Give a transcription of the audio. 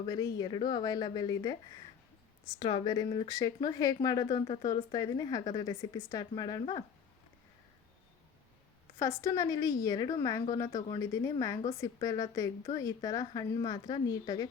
Strawberry ಎರಡೂ available ಇದೆ. Strawberry milk ಶೇಕ್ನು ಹೇಗೆ ಮಾಡೋದು ಅಂತ ತೋರಿಸ್ತಾ ಇದ್ದೀನಿ. ಹಾಗಾದರೆ ರೆಸಿಪಿ ಸ್ಟಾರ್ಟ್ ಮಾಡೋಣವಾ? ಫಸ್ಟು ನಾನಿಲ್ಲಿ ಎರಡು ಮ್ಯಾಂಗೋನ ತೊಗೊಂಡಿದ್ದೀನಿ. ಮ್ಯಾಂಗೋ ಸಿಪ್ಪೆಲ್ಲ ತೆಗೆದು ಈ ಥರ ಹಣ್ಣು ಮಾತ್ರ ನೀಟಾಗಿ.